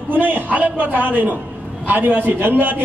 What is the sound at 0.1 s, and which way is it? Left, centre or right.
A man's voice, right.